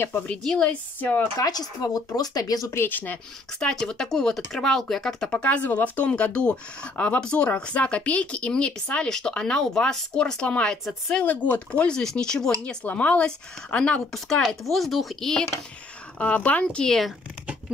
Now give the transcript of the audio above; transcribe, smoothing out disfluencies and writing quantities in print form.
Повредилась, качество вот просто безупречное. Кстати, вот такую вот открывалку я как-то показывала в том году в обзорах за копейки, и мне писали, что она у вас скоро сломается. Целый год пользуюсь, ничего не сломалось. Она выпускает воздух, и банки